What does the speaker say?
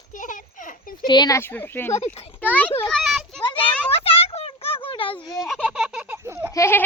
Train আসবে, train. কখন আসবে?